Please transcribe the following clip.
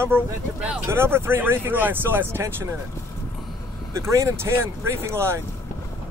The number 3 reefing line still has tension in it. The green and tan reefing line.